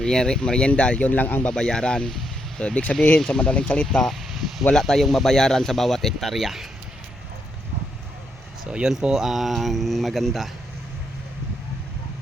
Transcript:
Merienda, yun lang ang babayaran. So ibig sabihin, sa madaling salita, wala tayong mabayaran sa bawat ektarya. So yun po ang maganda.